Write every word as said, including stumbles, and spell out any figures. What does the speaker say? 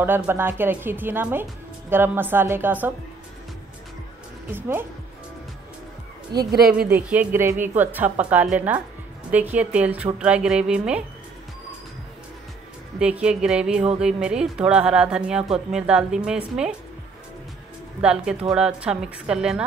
Powder बना के रखी थी ना मैं गरम मसाले का सब इसमें। ये ग्रेवी देखिए, ग्रेवी को अच्छा पका लेना। देखिए तेल छूट रहा है ग्रेवी में। देखिए ग्रेवी हो गई मेरी। थोड़ा हरा धनिया कोतमीर डाल दी मैं इसमें, डाल के थोड़ा अच्छा मिक्स कर लेना।